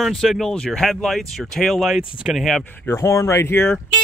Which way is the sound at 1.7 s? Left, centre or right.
Centre.